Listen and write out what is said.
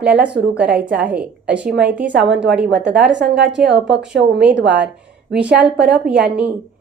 आपल्याला सुरू करायचं आहे, अशी माहिती सावंतवाडी मतदारसंघाचे अपक्ष उमेदवार विशाल परब यांनी.